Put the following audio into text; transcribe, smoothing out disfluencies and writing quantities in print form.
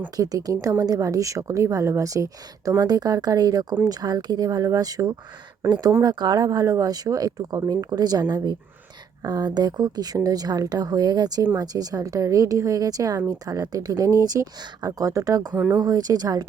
খেতে কিন্তু আমাদের বাড়ির সকলেই ভালোবাসে। তোমাদের কার কার এইরকম ঝাল খেতে ভালোবাসো, মানে তোমরা কারা ভালোবাসো একটু কমেন্ট করে জানাবে। আর দেখো কি সুন্দর ঝালটা হয়ে গেছে, মাছের ঝালটা রেডি হয়ে গেছে। আমি থালাতে ঢেলে নিয়েছি। আর কতটা ঘন হয়েছে ঝালটা।